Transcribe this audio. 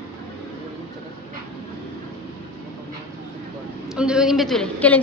ಒಂದು ಇಂಬೆ ತೂಲೆ ಕೆಲೆಂಜಿ.